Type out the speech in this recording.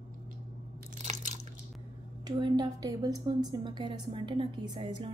2.5 table spoons నిమ్మకాయ రసం అంటే నాకు ఈ సైజులో.